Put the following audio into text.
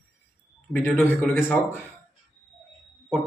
ভিডিঅ'টো শেষলৈকে চাওক।